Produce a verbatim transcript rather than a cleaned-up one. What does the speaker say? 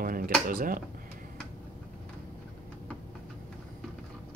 In and get those out.